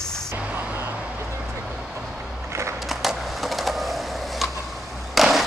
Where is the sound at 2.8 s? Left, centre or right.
Centre.